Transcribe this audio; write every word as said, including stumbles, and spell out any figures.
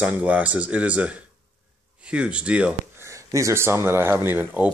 Sunglasses. It is a huge deal. These are some that I haven't even opened.